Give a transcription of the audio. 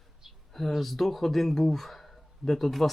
Здох один був де-то 2.